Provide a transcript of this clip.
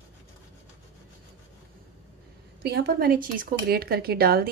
तो यहाँ पर मैंने चीज़ को ग्रेट करके डाल दिया।